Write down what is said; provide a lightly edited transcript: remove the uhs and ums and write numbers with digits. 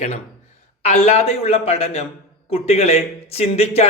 അല്ലാതെയുള്ള പഠനം കുട്ടികളെ ചിന്തിക്കാൻ.